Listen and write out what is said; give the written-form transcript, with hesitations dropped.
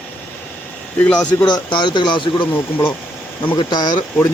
ഈ ഗ്ലാസ്സിൽ കൂടെ, താഴത്തെ ഗ്ലാസ്സിൽ കൂടെ നോക്കുമ്പോഴോ നമുക്ക് ടയർ ഒടിഞ്ഞ്.